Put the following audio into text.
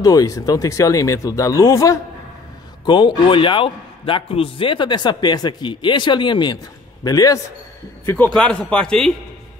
2. Então tem que ser o alinhamento da luva com o olhal da cruzeta dessa peça aqui. Esse é o alinhamento, beleza? Ficou claro essa parte aí?